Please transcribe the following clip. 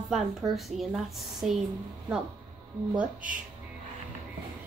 Van Persie, and that's saying not much.